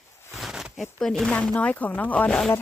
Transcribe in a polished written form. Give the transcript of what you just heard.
แอปเปิลอีนางน้อยของน้องออนอร